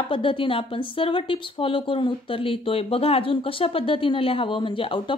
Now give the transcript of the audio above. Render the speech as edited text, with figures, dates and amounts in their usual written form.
पद्धतीनं आपण सर्व टिप्स फॉलो करून उत्तर लिहितोय. बघा अजून कशा पद्धतीनं लिहावं म्हणजे आउट ऑफ.